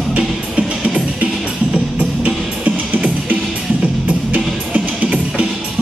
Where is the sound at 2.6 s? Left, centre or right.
Right.